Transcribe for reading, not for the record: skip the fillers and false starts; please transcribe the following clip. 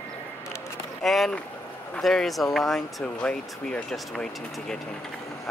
And there is a line to wait. We are just waiting to get in.